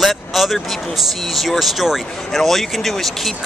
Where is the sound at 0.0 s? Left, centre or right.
Centre.